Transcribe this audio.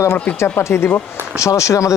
আমরা পিকচার পাঠিয়ে দিব সরাসরি আমাদের।